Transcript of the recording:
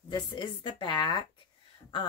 This is the back.